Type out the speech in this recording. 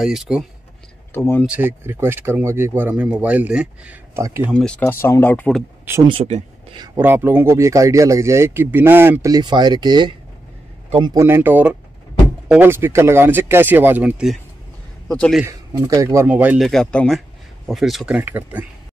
इसको। तो मैं उनसे एक रिक्वेस्ट करूंगा कि एक बार हमें मोबाइल दें ताकि हम इसका साउंड आउटपुट सुन सकें और आप लोगों को भी एक आइडिया लग जाए कि बिना एम्पलीफायर के कंपोनेंट और ओवल स्पीकर लगाने से कैसी आवाज़ बनती है। तो चलिए उनका एक बार मोबाइल लेके आता हूँ मैं और फिर इसको कनेक्ट करते हैं।